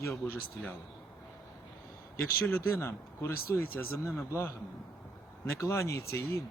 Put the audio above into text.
Обожествляли. Якщо людина користується земними благами, не кланяється їм,